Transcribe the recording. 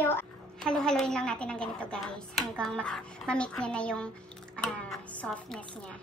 Halo-haloin lang natin ng ganito guys hanggang ma-meet niya na yung softness niya.